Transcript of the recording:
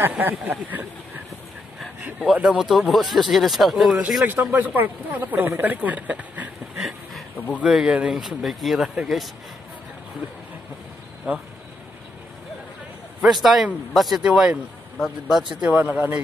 Wa daw mo tubo si Jose Rizal. Oh, sige lang standby sa park. Ano po daw nagtalikod. Bugoy ganing baykira, guys. No? First time Bat City Wine. Bat City Wine nakani.